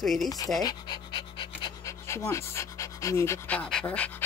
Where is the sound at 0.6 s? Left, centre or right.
Centre.